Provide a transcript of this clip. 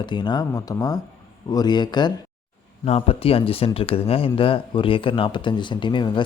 பார்த்தீங்கன்னா மொத்தமாக 1 acre 45 send இருக்குதுங்க. இந்த 1 ஏக்கர் 45 சென்ட்டுமே இவங்க.